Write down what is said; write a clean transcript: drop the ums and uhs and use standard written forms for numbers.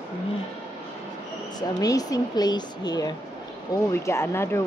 It's amazing place here. Oh, we got another.